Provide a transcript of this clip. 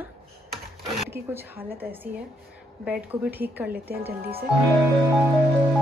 Bed की कुछ हालत ऐसी है, बेड को भी ठीक कर लेते हैं जल्दी से।